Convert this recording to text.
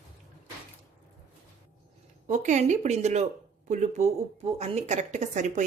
Okay అండి, ఇప్పుడు ఇందులో పులుపు, ఉప్పు అన్నీ కరెక్ట్గా సరిపోయాయి.